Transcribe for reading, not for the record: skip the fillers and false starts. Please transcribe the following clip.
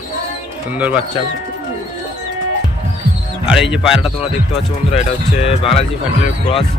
সুন্দর বাচ্চা। আর এই যে পায়রাটা তোমরা দেখতে পাচ্ছ বন্ধুরা, এটা হচ্ছে বাংলাদেশি ফ্যান্টেলের ক্রস।